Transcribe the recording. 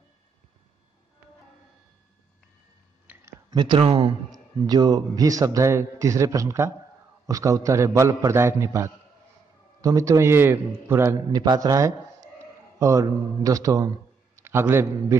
मित्रों, जो भी शब्द है तीसरे प्रश्न का, उसका उत्तर है बल प्रदायक निपात। तो मित्रों, ये पूरा निपात रहा है। और दोस्तों, अगले।